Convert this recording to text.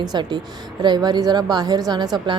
साठी. रविवारी जरा बाहेर जाण्याचा प्लॅन.